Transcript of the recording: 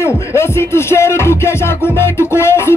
Eu sinto o cheiro do que é de argumento coeso.